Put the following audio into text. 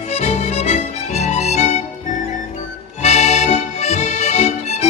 (no speech)